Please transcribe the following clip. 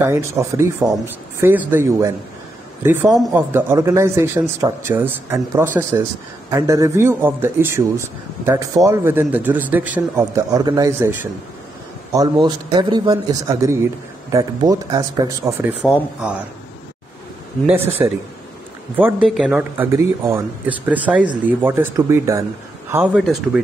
Kinds of reforms face the UN: reform of the organization structures and processes and a review of the issues that fall within the jurisdiction of the organization. Almost everyone is agreed that both aspects of reform are necessary. What they cannot agree on is precisely what is to be done, how it is to be